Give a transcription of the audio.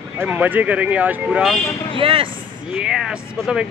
भाई मजे करेंगे आज पूरा। यस यस, मतलब।